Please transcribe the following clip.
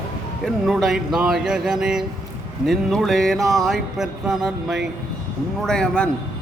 என்னுடைய நாயகனே நின்னுளேனாய் பெற்ற நன்மை. உன்னுடையவன்.